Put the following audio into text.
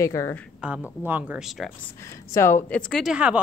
bigger, longer strips. So it's good to have